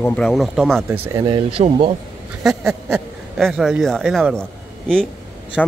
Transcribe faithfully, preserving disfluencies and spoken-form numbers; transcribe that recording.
Comprar unos tomates en el Jumbo. Es realidad, es la verdad. Y ya.